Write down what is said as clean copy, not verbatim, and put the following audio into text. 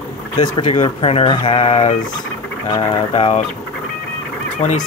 This particular printer has about 20